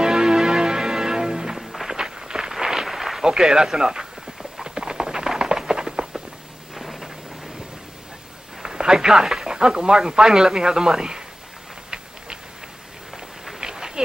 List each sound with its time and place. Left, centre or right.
0.0 s music: right
1.6 s music: centre
2.0 s a sound: right
3.3 s speech: right
4.6 s clip-clop: right
5.0 s a sound: centre
6.7 s thunder: centre
8.6 s speech: right
13.6 s a sound: right